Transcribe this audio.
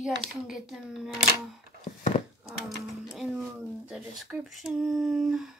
You guys can get them now in the description.